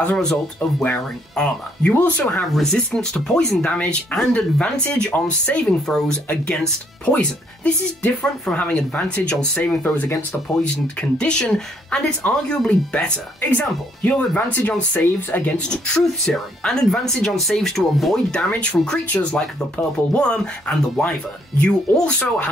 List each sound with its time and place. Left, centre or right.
0.1 s speech: centre
0.6 s speech: left
2.0 s speech: left
2.5 s speech: centre
5.9 s speech: centre
13.4 s speech: left; by 18.2 s centre
18.5 s speech: centre